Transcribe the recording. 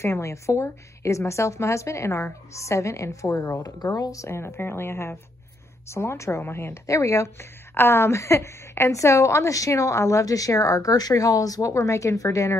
Family of four. It is myself, my husband, and our 7- and 4-year-old girls. And apparently I have cilantro on my hand. There we go. And so on this channel, I love to share our grocery hauls, what we're making for dinner.